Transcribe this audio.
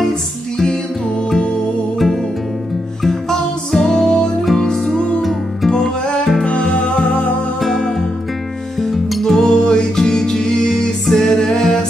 Lindo aos olhos do poeta. Noite de seresta.